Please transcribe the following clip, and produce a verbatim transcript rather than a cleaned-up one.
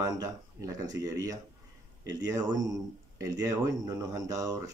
En la Cancillería. El día de hoy, el día de hoy no nos han dado.